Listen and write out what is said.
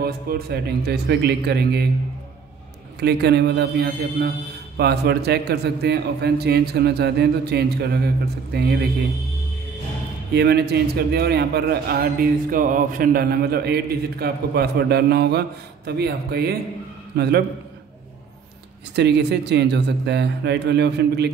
Hotspot setting, तो इस पर क्लिक करेंगे। क्लिक करने के बाद आप यहाँ से अपना पासवर्ड चेक कर सकते हैं और फिर चेंज करना चाहते हैं तो चेंज कर सकते हैं। ये देखिए, ये मैंने चेंज कर दिया और यहाँ पर 8 डिजिट का ऑप्शन डालना, मतलब 8 डिजिट का आपको पासवर्ड डालना होगा, तभी आपका ये मतलब इस तरीके से चेंज हो सकता है। राइट वाले ऑप्शन पर क्लिक।